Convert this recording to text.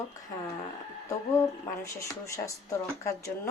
হ্যাঁ, তবুও মানুষের সুস্বাস্থ্য রক্ষার জন্য।